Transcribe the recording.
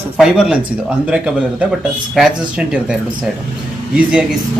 Fibre lens ಇದು unbreakable ಇರುತ್ತೆ, but scratch resistant ಇರುತ್ತೆ. ಎರಡು ಸೈಡ್ ಈಸಿಯಾಗಿ.